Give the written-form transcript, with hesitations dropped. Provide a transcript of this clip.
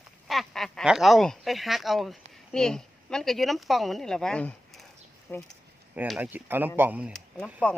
หักเอา ไปหักเอา นี่ มันก็อยู่นำป่องมันนี่แหละวะ นี่ แม่น เอานำป่องมันนี่ นำป่อง